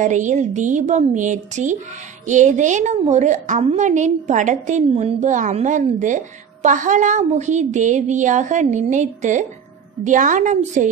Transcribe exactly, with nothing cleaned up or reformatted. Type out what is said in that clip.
அறையில் தீபம் ஏற்றி ஏதேனும் ஒரு அம்மனின் படத்தின் முன்பு அமர்ந்து பகலாமுகி தேவியாக நினைத்து தியானம்.